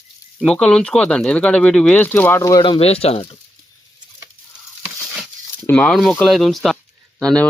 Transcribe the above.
మొక్కలు ఉంచుకోవద్దండి, ఎందుకంటే వీటికి వేస్ట్గా వాటర్ పోయడం వేస్ట్ అన్నట్టు. ఈ మామిడి మొక్కలు అయితే ఉంచుతా, దాన్ని.